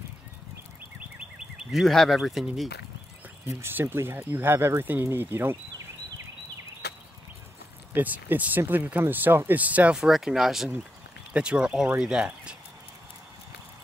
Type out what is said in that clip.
You have everything you need. You have everything you need. You don't, it's simply becoming self-recognizing that you are already that.